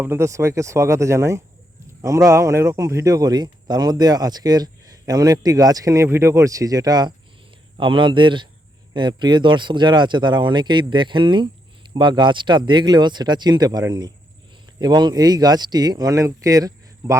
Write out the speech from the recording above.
আপনাদের সবাইকে স্বাগত জানাই। আমরা অনেক রকম ভিডিও করি, তার মধ্যে আজকের এমন একটি গাছকে নিয়ে ভিডিও করছি যেটা আপনাদের প্রিয় দর্শক যারা আছে তারা অনেকেই দেখেননি বা গাছটা দেখলেও সেটা চিনতে পারেননি। এবং এই গাছটি অনেকের।